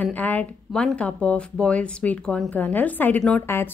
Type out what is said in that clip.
And add 1 cup of boiled sweet corn kernels. I did not add